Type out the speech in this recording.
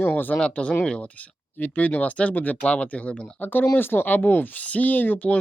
Нього занадто занурюватися. Відповідно, у вас теж буде плавати глибина. А коромисло або всією площею.